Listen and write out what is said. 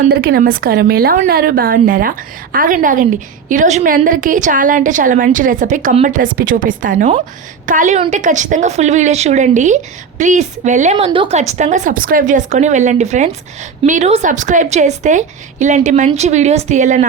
అందరికీ నమస్కారం. ఎలా ఉన్నారు? బాగున్నారా? ఆగండి ఆగండి. ఈరోజు మీ అందరికీ చాలా అంటే చాలా మంచి రెసిపీ, కమ్మటి రెసిపీ చూపిస్తాను. ఖాళీ ఉంటే ఖచ్చితంగా ఫుల్ వీడియో చూడండి ప్లీజ్. వెళ్ళే ముందు ఖచ్చితంగా సబ్స్క్రైబ్ చేసుకొని వెళ్ళండి ఫ్రెండ్స్. మీరు సబ్స్క్రైబ్ చేస్తే ఇలాంటి మంచి వీడియోస్ తీయాలని.